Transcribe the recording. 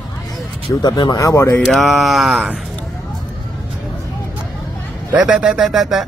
Chủ tịch này mặc áo body đó. Té té té té té té.